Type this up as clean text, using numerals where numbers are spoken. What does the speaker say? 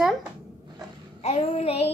Aruna.